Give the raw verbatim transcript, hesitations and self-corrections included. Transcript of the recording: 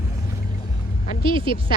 วันที่สิบ